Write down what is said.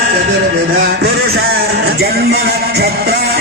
చతుర్విధ పురుషార్థ జన్మ నక్షత్ర.